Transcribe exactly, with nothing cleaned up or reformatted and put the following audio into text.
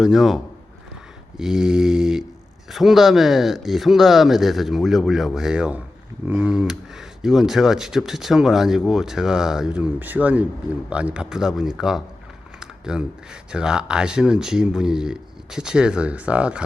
요, 이 송담에 이 송담에 대해서 좀 올려보려고 해요. 음, 이건 제가 직접 채취한 건 아니고 제가 요즘 시간이 많이 바쁘다 보니까 전 제가 아시는 지인분이 채취해서 싹.